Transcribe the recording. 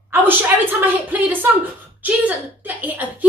I was sure every time I hit play the song, Jesus, he